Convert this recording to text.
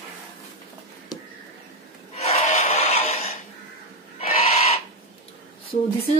So this is